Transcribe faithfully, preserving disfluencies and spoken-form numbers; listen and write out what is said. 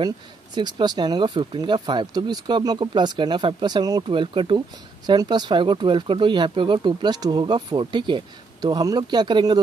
Six plus nine होगा fifteen का five. तो इसको आप लोग को प्लस करना है, five plus seven होगा ट्वेल्व का to, seven plus five होगा ट्वेल्व का टू, यहाँ पे होगा two plus two होगा फोर, ठीक है। तो हम लोग क्या करेंगे।